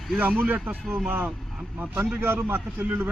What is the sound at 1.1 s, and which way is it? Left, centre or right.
Speech, right.